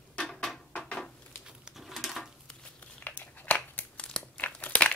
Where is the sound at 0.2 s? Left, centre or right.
Centre.